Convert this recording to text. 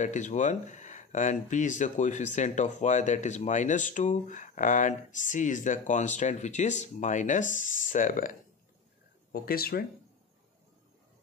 That is 1, and b is the coefficient of y, that is minus 2, and c is the constant, which is minus 7. Okay student.